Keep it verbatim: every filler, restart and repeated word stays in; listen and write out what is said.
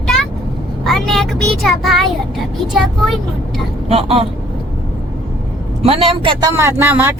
અને એક બીજા ભાઈ હતા, બીજા કોઈ નહોતા. હં. મને એમ કે તમારું નામ.